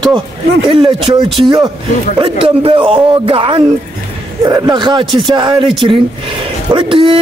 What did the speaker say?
In la joojiyo, cid dambe oo gacan dhaqaajisa aanay jirin ciddii.